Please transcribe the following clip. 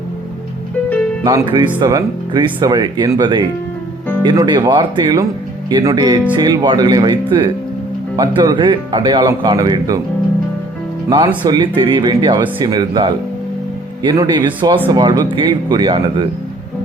நான் கிறிஸ்தவன், கிறிஸ்தவள் என்பதை என்னுடைய வார்த்தையிலும் என்னுடைய செயல்பாடுகளையும் வைத்து மற்றவர்கள் அடையாளம் காண வேண்டும். நான் சொல்லி தெரிய வேண்டிய அவசியம் இருந்தால் என்னுடைய விசுவாச வாழ்வு கேள்விக்குறியானது.